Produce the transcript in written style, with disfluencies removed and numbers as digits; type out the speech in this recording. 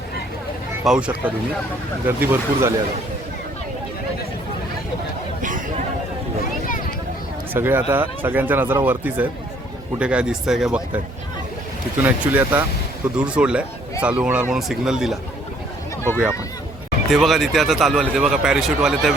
पाहू शकता तुम्ही, गर्दी भरपूर झाली आता. सगळे आता सगळ्यांच्या नजरा वरतीच आहेत, कुठे काय दिसतंय काय बघतायत. तिथून ॲक्च्युली आता तो दूर सोडलाय, चालू होणार म्हणून सिग्नल दिला. बघूया आपण. ते बघा, तिथे आता चालू आले. ते बघा, पॅराशूटवाले त्या.